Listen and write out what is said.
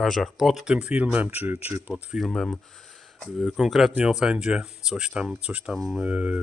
Pod tym filmem, czy pod filmem konkretnie o Fendzie, coś tam.